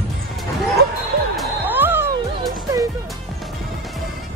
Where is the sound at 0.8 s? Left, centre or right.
Right.